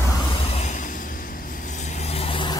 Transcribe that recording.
(no speech)